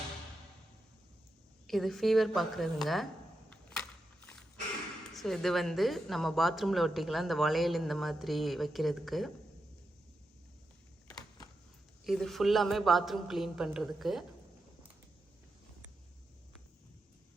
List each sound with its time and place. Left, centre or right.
1.6 s a woman's voice: centre
3.5 s a sound: centre
5.1 s a woman's voice: centre
12.0 s a woman's voice: centre